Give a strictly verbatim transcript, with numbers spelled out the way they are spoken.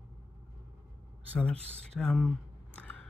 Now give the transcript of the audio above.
So that's um,